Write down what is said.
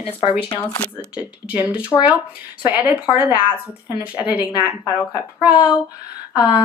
Fitness Barbie channel since it's a gym tutorial. So I edited part of that, so I have to finish editing that in Final Cut Pro.